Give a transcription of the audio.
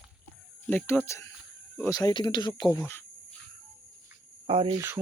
দেখতে পাচ্ছেন ও সাইডে কিন্তু সব কবর। আর এই।